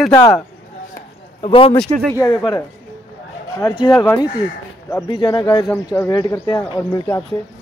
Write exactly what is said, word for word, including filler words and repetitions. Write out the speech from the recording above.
था, बहुत मुश्किल से किया पेपर, हर चीज़ हलवानी थी। तो अभी जो है ना गाइस हम वेट करते हैं और मिलते हैं आपसे।